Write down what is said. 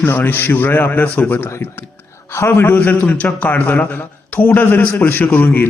आणि शिवराय आपल्या सोबत आहेत. हा व्हिडिओ जर तुमच्या काळजाला थोडा जरी स्पर्श करून गेला.